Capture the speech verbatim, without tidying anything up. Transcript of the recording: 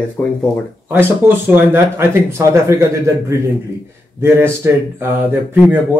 Going forward. I suppose so, and that I think South Africa did that brilliantly. They rested uh, their premier bowler.